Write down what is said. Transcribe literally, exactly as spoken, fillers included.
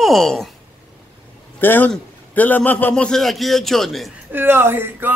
Usted es, un, usted es la más famosa de aquí de Chone. Lógico.